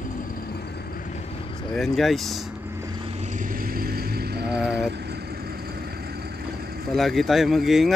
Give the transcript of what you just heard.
So ayan guys. At palagi tayo mag-iingat.